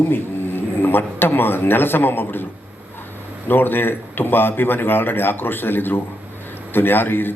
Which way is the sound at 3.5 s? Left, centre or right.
Left.